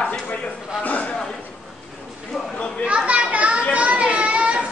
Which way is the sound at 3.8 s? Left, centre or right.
Right.